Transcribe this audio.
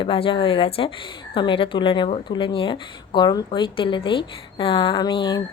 ভাজা হয়ে গেছে, তো আমি এটা তুলে নেব। তুলে নিয়ে গরম ওই তেলেতেই আমি।